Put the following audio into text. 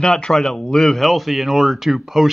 Not try to live healthy in order to post.